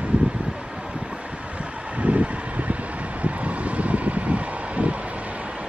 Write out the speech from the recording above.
(no speech)